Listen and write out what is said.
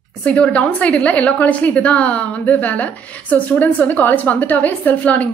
So இது ஒரு down side இல்லை, எல்லா காலேஜ்லையும் இதுதான் வந்து வேலை. ஸோ ஸ்டூடெண்ட்ஸ் வந்து காலேஜ் வந்துட்டாவே செல்ஃப் லேர்னிங்.